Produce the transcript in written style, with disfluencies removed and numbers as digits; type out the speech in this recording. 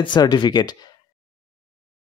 Certificate.